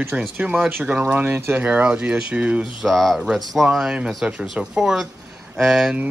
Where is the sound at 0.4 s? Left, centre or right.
Centre.